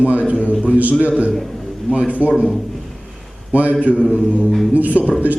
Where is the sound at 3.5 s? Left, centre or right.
Right.